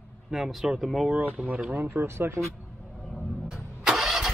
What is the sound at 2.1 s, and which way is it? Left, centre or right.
Speech, right.